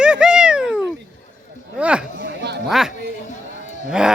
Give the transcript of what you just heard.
มา